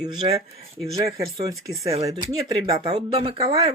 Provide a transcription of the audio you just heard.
І вже херсонські села йдуть. Ні, ребята, от до Миколаєва.